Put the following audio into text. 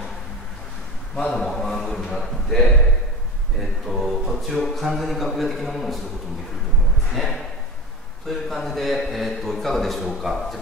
窓も半分になって、こっちを完全に楽屋的なものにすることもできると思いますね。という感じで、いかがでしょうか。